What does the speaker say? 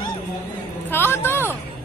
खाओ तो।